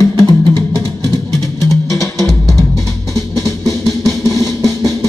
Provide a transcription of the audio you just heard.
(no speech)